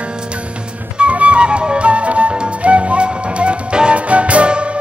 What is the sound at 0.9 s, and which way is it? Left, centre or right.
Flute, right.